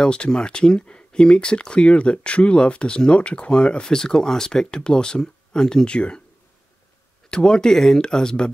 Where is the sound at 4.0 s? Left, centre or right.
Centre.